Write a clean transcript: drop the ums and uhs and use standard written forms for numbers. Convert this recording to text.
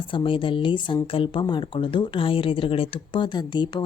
ಸಮಯದಲ್ಲಿ ಸಂಕಲ್ಪ ಮಾಡ್ಕೊಳ್ಳೋದು, ರಾಯರ ಎದುರುಗಡೆ ತುಪ್ಪದ ದೀಪ.